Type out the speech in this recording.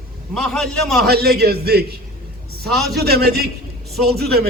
Mahalle mahalle gezdik. Sağcı demedik, solcu demedik.